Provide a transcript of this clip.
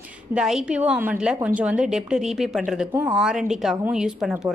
இந்த ஐபிஓ அமௌண்ட்டில் கொஞ்சம் வந்து டெப்ட் ரீபே பண்ணுறதுக்கும் ஆர்என்டிக்காகவும் யூஸ் பண்ண போகிறாங்க.